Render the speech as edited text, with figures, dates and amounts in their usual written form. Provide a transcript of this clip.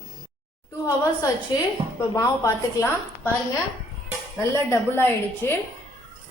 2 hours ஆச்சு. இப்போ மாவு பார்த்துக்கலாம். பாருங்க, நல்லா டபுள் ஆயிடுச்சு.